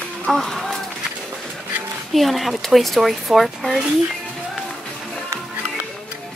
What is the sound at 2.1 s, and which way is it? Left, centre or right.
Speech, centre.